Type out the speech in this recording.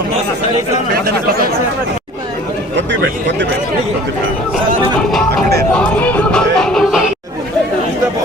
కొద్దిగా పెట్టు, కొద్ది పెట్టు, కొద్ది పెట్టు. అక్కడే.